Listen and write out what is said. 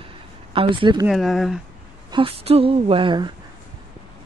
I was living in a hostel where